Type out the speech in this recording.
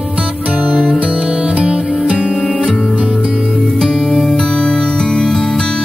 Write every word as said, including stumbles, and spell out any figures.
(no speech)